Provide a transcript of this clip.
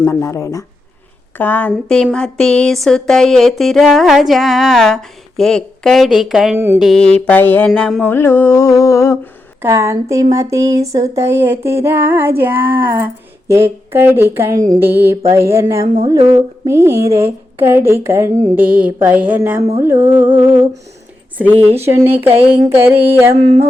Srimannarayana. కాంతిమతి సుతయతి రాజా ఎక్కడికండి పయనములు. కాంతిమతి సుతయతి రాజా ఎక్కడికండి పయనములు, మీరెక్కడికండి పయనములు. శ్రీశుని కైంకర్యము.